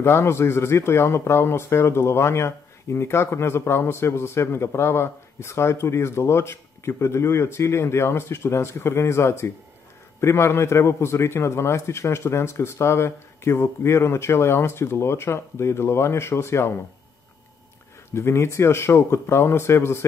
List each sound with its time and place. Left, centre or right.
0.0 s speech: left
18.1 s speech: left